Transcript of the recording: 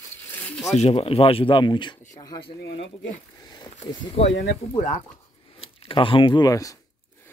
Isso já vai ajudar muito. Deixa arrasta nenhuma não, porque esse olhando é pro buraco. Carrão, viu, Lars?